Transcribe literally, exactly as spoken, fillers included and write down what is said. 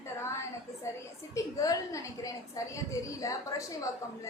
எனக்கு சரி, சிட்டி கேர்ள்னு நினைக்கிறேன், எனக்கு சரியாக தெரியல. புரசைவாக்கம்ல.